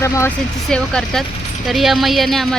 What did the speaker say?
ग्रामवासियांची सेवा करतात. तर या मैयाने आम्हाला.